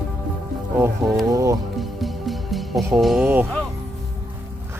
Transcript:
โอ้โห โอ้โห